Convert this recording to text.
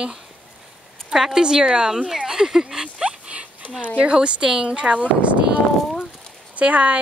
Practice your your hosting, travel hosting. Say hi.